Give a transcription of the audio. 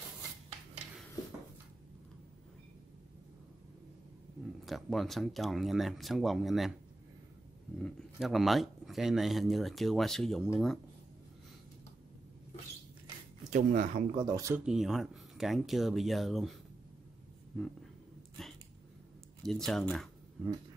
Carbon sáng tròn nha anh em, sáng vòng nha anh em. Rất là mới, cái này hình như là chưa qua sử dụng luôn á. Nói chung là không có độ xước gì nhiều hết, cán chưa bị dơ luôn. Dính sơn nè.